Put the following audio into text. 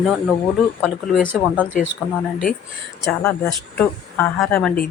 నువ్వులు పలుకులు వేసి ఉండలు చేసుకున్నానండి. చాలా బెస్ట్ ఆహారం అండి.